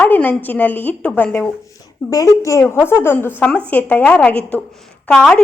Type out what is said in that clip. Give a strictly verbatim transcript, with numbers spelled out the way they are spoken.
ಕಾಡಿನಂಚಿನಲ್ಲಿ ಇಟ್ಟು ಬಂದೆವು. ಬೆಳಿಗ್ಗೆ ಹೊಸದೊಂದು ಸಮಸ್ಯೆ ತಯಾರಾಗಿತ್ತು. ಕಾಡಿನ.